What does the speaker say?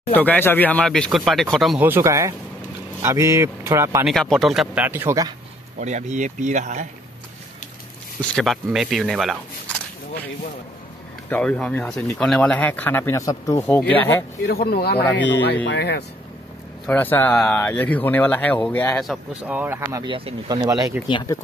तो गाइस अभी हमारा बिस्कुट पार्टी खत्म हो चुका है। अभी थोड़ा पानी का बोतल का पार्टी होगा और अभी ये पी रहा है, उसके बाद मैं पीने वाला हूँ। तो अभी हम यहाँ से निकलने वाला है, खाना पीना सब तो हो गया है और अभी थोड़ा सा ये भी होने वाला है, हो गया है सब कुछ। और हम अभी यहाँ से निकलने वाला है क्योंकि यहाँ पे।